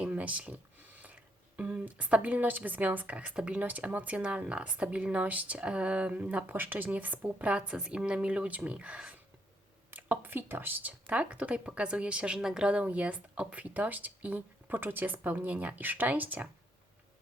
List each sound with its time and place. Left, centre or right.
0.0 s speech: right
9.9 s speech: right